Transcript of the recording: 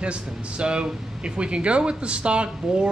Pistons. So if we can go with the stock bore